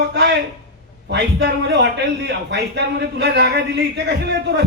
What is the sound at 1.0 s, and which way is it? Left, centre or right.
A man's voice, right.